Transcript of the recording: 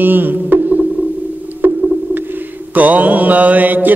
Con ơi.